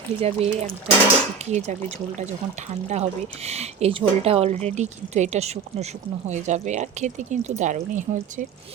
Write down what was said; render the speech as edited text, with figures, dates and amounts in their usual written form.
হয়ে যাবে, একদম শুকিয়ে যাবে ঝোলটা যখন ঠান্ডা হবে। এই ঝোলটা অলরেডি কিন্তু এটা শুকনো শুকনো হয়ে যাবে, আর খেতে কিন্তু দারুণই হয়েছে।